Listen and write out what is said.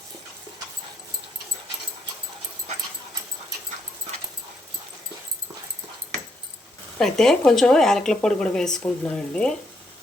అయితే కొంచెం యాలకుల పొడి కూడా వేసుకుంటున్నానండి.